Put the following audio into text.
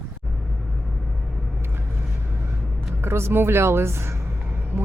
Так, розмовляли з